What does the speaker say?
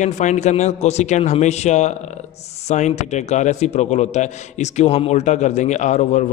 Find करना है। Cosecant हमेशा साइन थीटा का रेसिप्रोकल होता है, इसको हम उल्टा कर देंगे, r over